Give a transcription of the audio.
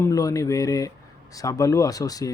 లోని వేరే సభలు, అసోసియేషన్.